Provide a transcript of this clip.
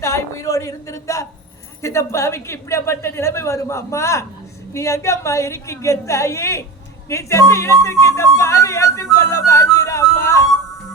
தாய் உயிரோடு இருந்திருந்தா இந்த பாவிக்கு இப்படியாப்பட்ட நிலைமை வருமா அம்மா? நீ எங்கம்மா இருக்கீங்க தாயி? நீ சென்ற இடத்திற்கு இந்த பாவி ஏற்றுக்கொள்ள மாட்டீரா அம்மா?